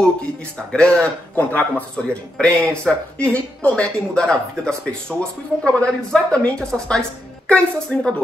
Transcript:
Instagram, contratam uma assessoria de imprensa e prometem mudar a vida das pessoas, pois vão trabalhar exatamente essas tais crenças limitadoras.